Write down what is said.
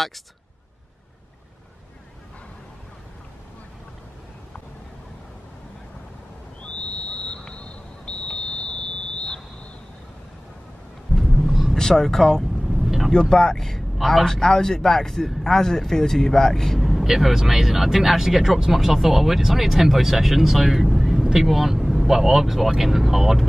Next. So Cole, you're back. I'm back. How's it back? How's it feel to be back? It feels amazing. I didn't actually get dropped as much as I thought I would. It's only a tempo session, so people aren't. Well, I was working hard,